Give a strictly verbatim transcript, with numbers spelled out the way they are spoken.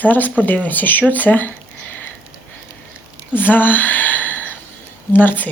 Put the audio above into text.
Зараз подивимося, що це за нарцис.